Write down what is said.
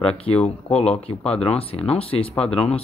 Para que eu coloque o padrão assim. Não sei esse padrão, não.